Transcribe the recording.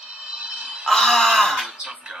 Ah!